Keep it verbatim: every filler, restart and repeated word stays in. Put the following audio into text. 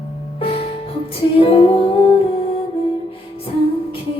억지로 울음을 삼키.